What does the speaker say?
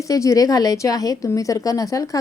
जिरे घालायचे आहे. तुम्ही जर का नसाल खात.